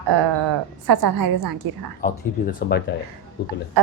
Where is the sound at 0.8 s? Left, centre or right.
Right.